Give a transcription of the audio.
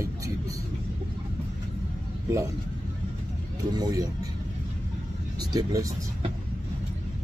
Teeth plan to New York. Stay blessed.